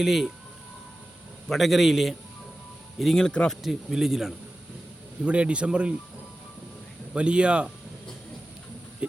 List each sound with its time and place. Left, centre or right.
0.0 s speech: centre
1.5 s speech: centre
5.2 s a man's voice: centre
7.1 s a man's voice: centre